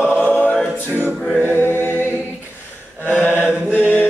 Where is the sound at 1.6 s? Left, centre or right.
Left.